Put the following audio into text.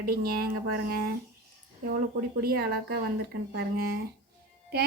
ரெடிங்க. இங்கே பாருங்கள், எவ்வளோ பொடி பொடியாக அழகாக வந்திருக்குன்னு பாருங்கள்.